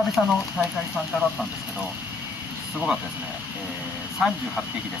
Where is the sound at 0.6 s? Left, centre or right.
Centre.